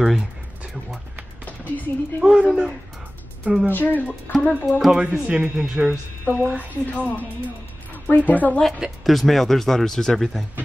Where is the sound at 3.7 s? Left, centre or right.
Left.